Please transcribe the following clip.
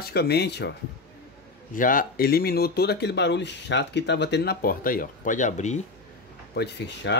Praticamente, ó, já eliminou todo aquele barulho chato que tava tendo na porta aí, ó. Pode abrir, pode fechar.